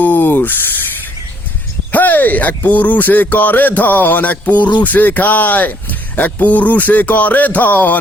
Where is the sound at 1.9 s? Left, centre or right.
Left.